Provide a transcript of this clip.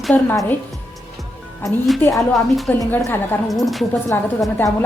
उतरणार आहे. आणि इथे आलो आम्ही कलिंगड खायला, कारण ऊन खूपच लागत होतं ना, त्यामुळे.